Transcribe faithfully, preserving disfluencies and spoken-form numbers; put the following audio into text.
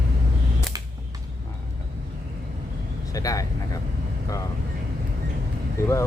อ่าครับ ใช้ได้นะครับ ก็ ถือว่า